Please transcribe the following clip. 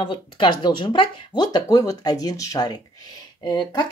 Вот каждый должен брать вот такой вот один шарик. Как